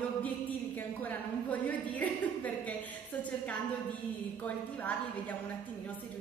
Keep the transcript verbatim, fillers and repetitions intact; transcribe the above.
Obiettivi che ancora non voglio dire perché sto cercando di coltivarli, vediamo un attimino se